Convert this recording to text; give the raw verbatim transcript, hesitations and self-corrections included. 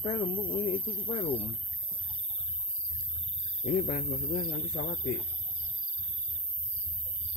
Perum, Bu, ini itu Perum. Ini panas masuknya nanti Sawati.